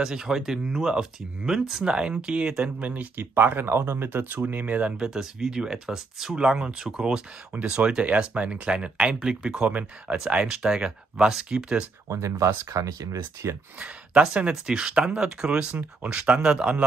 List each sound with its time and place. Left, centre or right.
0.0 s speech: centre; by 3.3 s right
3.3 s speech: right
4.9 s speech: centre
9.7 s speech: right
10.5 s speech: centre
12.1 s speech: right
13.7 s speech: right
14.5 s speech: centre